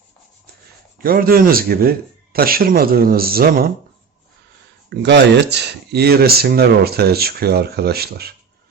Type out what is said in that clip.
Gördüğünüz gibi taşırmadığınız zaman gayet iyi resimler ortaya çıkıyor arkadaşlar.